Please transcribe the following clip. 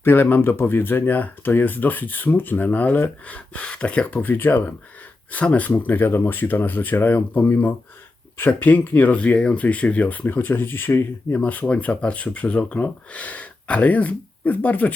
Tyle mam do powiedzenia. To jest dosyć smutne, no ale tak jak powiedziałem, same smutne wiadomości do nas docierają, pomimo przepięknie rozwijającej się wiosny, chociaż dzisiaj nie ma słońca, patrzę przez okno, ale jest bardzo